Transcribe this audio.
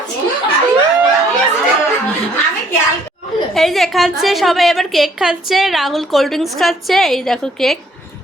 এই যে খাচ্ছে সবাই, এবার কেক খাচ্ছে। রাহুল কোল্ড ড্রিঙ্কস খাচ্ছে। এই দেখো কেক।